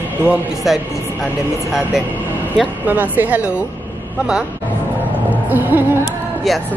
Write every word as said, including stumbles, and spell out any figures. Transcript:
The one beside Boots, and then meet her there. Yeah, Mama, say hello. Mama. Yeah, so.